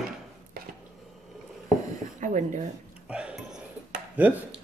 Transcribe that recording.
I wouldn't do it. This?